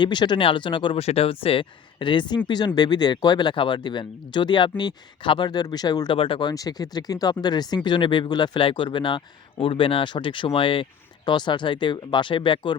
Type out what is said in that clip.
এই বিষয়টা নিয়ে আলোচনা করব সেটা হচ্ছে রেসিং পিজন বেবিদের কয় বেলা খাবার দিবেন। যদি আপনি খাবার দেওয়ার বিষয় উল্টাপাল্টা করেন সেক্ষেত্রে কিন্তু আপনাদের রেসিং পিজনের বেবিগুলো ফ্লাই করবে না, উড়বে না, সঠিক সময়ে টস চাইতে বাসায় ব্যাক করবে।